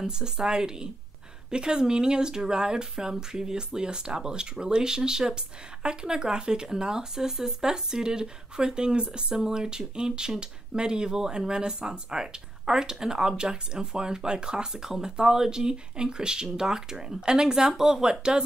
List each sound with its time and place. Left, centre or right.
0.0 s speech: centre